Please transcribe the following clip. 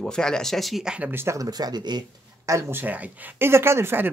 وفعل أساسي، إحنا بنستخدم الفعل الايه؟ المساعد. إذا كان الفعل.